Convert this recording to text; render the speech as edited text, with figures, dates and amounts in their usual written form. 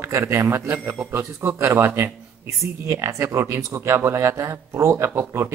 करते हैं, मतलब एपोप्टोसिस को करवाते हैं। इसीलिए ऐसे प्रोटीन्स को क्या बोला जाता है, प्रो एपोप्टोटिक।